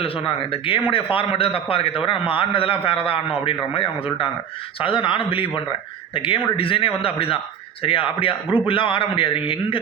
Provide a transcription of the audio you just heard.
சொன்னாங்க, இந்த கேமுடைய ஃபார்மேட் தான் தப்பாக இருக்கே தவிர நம்ம ஆடினதெல்லாம் ஃபேராக தான் ஆடணும் அப்படின்ற மாதிரி அவங்க சொல்லிட்டாங்க. ஸோ அதுதான் நானும் பிலீவ் பண்ணுறேன். இந்த கேமோட டிசைனே வந்து அப்படி தான், சரியா? அப்படியா குரூப் இல்லாமல் ஆட முடியாது. நீங்கள் எங்கே